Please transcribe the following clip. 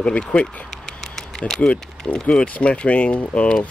I've got to be quick. A good smattering of